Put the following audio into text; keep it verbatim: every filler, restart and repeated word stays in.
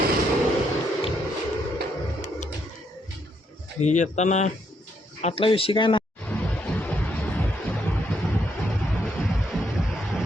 येताना आतला विषय काय ना.